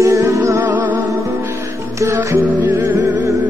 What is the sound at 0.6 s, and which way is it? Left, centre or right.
Music, right.